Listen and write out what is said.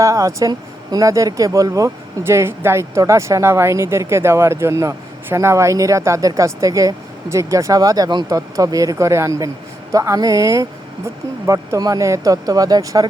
আছেন উনাদেরকে বলবো যে দায়িত্বটা সেনাবাহিনীদেরকে দেওয়ার জন্য, সেনাবাহিনীরা তাদের কাছ থেকে জিজ্ঞাসাবাদ এবং তথ্য বের করে আনবেন। তো আমি বর্তমানে তত্ত্বাবধায়ক সরকার।